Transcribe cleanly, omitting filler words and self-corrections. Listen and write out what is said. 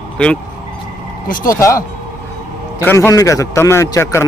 लेकिन कुछ तो था। कंफर्म नहीं कह सकता मैं, चेक करना।